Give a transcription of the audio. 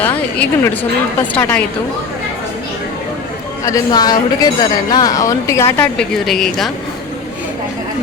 ಈಗ ನೋಡಿ, ಸ್ವಲ್ಪ ಸ್ಟಾರ್ಟ್ ಆಯಿತು. ಅದೊಂದು ಹುಡುಗ ಇದ್ದಾರಲ್ಲ, ಅವನೊಟ್ಟಿಗೆ ಆಟ ಆಡ್ಬೇಕು ಇವರಿಗೆ ಈಗ.